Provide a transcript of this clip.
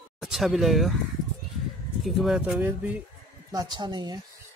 अच्छा भी लगेगा, क्योंकि मेरा तबीयत भी इतना अच्छा नहीं है।